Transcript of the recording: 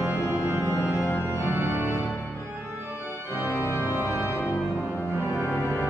(no speech)